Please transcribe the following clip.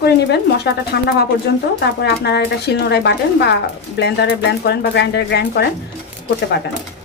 করে নেবেন মশলাটা ঠান্ডা হওয়া পর্যন্ত। তারপরে আপনারা এটা শিলনোড়ায় বাটেন বা ব্লেন্ডারে ব্লেন্ড করেন বা গ্রাইন্ডারে গ্রাইন্ড করেন, করতে পারবেন।